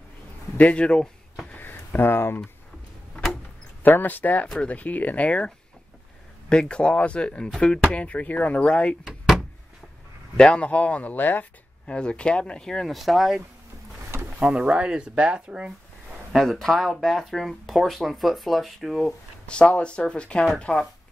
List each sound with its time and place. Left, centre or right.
0.6 s speech: left
1.6 s a sound: left
3.8 s speech: left
6.5 s speech: centre
9.0 s door: centre
10.3 s speech: centre; by 11.4 s left
11.8 s speech: left
12.8 s speech: centre
14.4 s speech: right
16.3 s speech: centre
19.4 s speech: centre